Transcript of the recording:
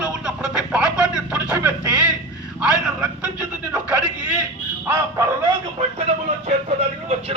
ఉన్న ప్రతి పాపాన్ని తుడిచిపెట్టి ఆయన రక్తం చేత నిన్ను కడిగి ఆ పరలోక పట్టణములో చేర్చడానికి వచ్చిన.